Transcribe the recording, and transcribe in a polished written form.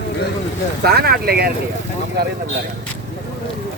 സാധനം ആട്ടില്ലേ ഗ്യാരണ്ടി, നമുക്കറിയുന്ന പിള്ളേരാ.